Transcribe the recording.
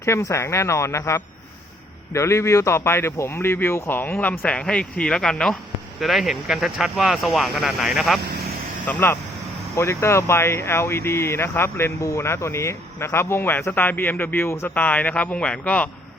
เข้มแสงแน่นอนนะครับ เดี๋ยวรีวิวต่อไปเดี๋ยวผมรีวิวของลำแสงให้อีกทีแล้วกันเนาะจะได้เห็นกันชัดๆว่าสว่างขนาดไหนนะครับ สำหรับโปรเจคเตอร์ Bi-LED นะครับ Rainbow นะตัวนี้นะครับ วงแหวนสไตล์ BMW สไตล์นะครับ วงแหวนก็